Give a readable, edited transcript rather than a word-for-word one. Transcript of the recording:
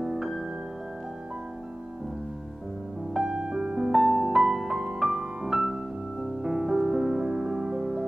(no speech)